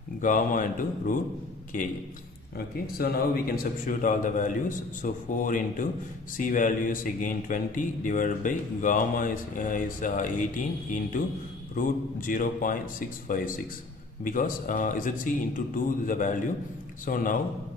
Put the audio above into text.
Gamma into root K. Okay, so now we can substitute all the values. So 4 into C value is again 20 divided by gamma is 18 into root 0.656, because ZC into 2 is the value. So now